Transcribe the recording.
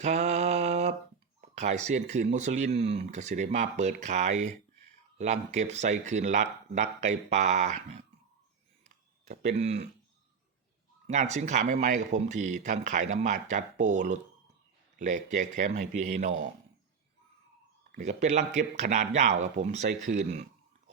ครับขายเซียนคืนมุสลินก็สิได้มาเปิดขาย ลังเก็บใส่คืนลัก ดักไก่ป่า ก็เป็น งานสินค้าใหม่ๆกับผมที่ทางขายน้ำมาจัดโปรลด แหลกแจกแถมให้พี่ให้น้อง นี่ก็เป็นลังเก็บขนาดยาวครับผมใส่คืน